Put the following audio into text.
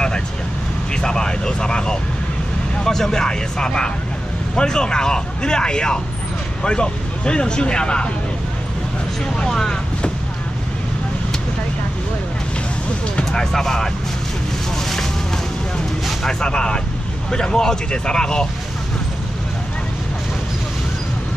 代志啊，水300个，倒300块。我想欲爱的300，我跟你讲啦吼，你欲爱的哦，我跟你讲，这两手尔嘛。收看。来300来，来300来，欲食我好一个300块。